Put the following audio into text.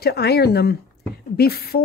To iron them before.